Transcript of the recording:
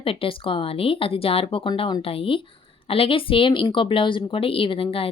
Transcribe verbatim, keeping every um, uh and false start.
పెట్టేసుకోవాలి, అది జారిపోకుండా ఉంటాయి. అలాగే సేమ్ ఇంకో బ్లౌజ్ని కూడా ఈ విధంగా.